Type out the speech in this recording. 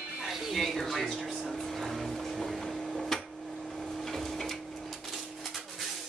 Had Jägermeister since then.